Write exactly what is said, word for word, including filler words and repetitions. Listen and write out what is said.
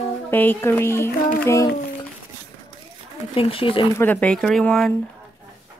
Bakery, I think. I think she's in for the bakery one.